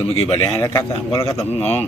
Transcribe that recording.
Mình kêu bà để hai lá cách, không có lá cách là không ngon.